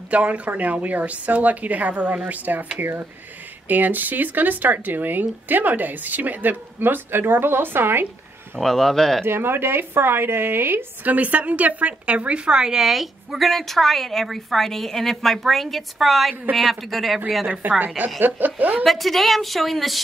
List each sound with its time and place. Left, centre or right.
0.1 s a woman's voice: right
8.5 s speech: centre
9.2 s a woman's voice: right
11.1 s a woman's voice: right; by 17.2 s centre
17.6 s speech: right
18.9 s a woman's voice: centre